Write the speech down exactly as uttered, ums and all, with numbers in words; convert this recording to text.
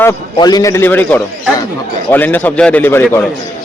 All India delivery করো? All India সব জায়গায় ডেলিভারি করো।